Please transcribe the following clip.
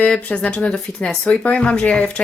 Przeznaczone do fitnessu i powiem Wam, że ja je wczoraj